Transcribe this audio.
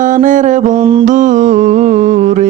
বন্ধু রে।